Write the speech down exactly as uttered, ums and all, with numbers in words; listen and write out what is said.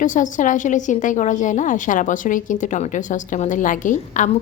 Sauce ছাড়া আসলে চিন্তাই করা যায় না, আর সারা বছরেই কিন্তু টমেটো সসটা আমাদের লাগেই। আম্মু।